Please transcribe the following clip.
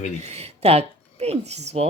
Wynik. Tak, 5 zł.